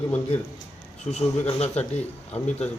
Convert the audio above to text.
मंदिर सुशोभीकरणासाठी आम्ही.